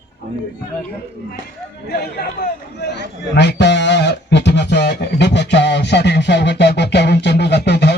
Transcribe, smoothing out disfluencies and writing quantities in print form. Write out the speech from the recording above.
नाही तर इथूनच डिफेक्टच्या शॉर्ट डोक्यावरून चेंडू जातो. धाव.